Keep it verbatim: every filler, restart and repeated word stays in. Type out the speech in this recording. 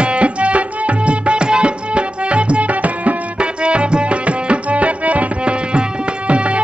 (no speech)